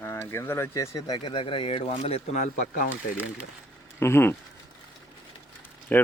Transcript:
గింజలు వచ్చేసి దగ్గర దగ్గర 700 విత్తనాలు పక్కా ఉంటాయి దీంట్లో.